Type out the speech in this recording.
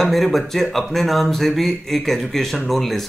मेरे बच्चे अपने नाम से भी एक एजुकेशन लोन ले सकते?